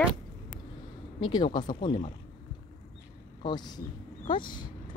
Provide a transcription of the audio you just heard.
ミキのお母さん来んねまだ。こしこし。